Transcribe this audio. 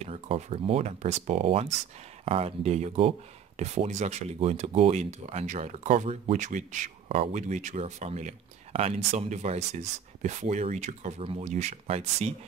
In recovery mode and press power once, and there you go. The phone is actually going to go into Android recovery, with which we are familiar. And in some devices, before you reach recovery mode, you might see